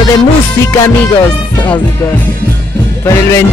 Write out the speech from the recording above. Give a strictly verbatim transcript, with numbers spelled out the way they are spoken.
De música, amigos. Por el.